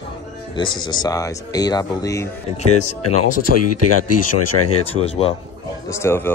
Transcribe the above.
This is a size 8, I believe, in kids. And I also tell you they got these joints right here too as well. The Stillville.